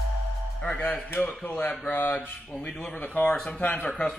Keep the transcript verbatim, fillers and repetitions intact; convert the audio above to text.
All right guys, Joe at Kolab Garage. When we deliver the car, sometimes our customers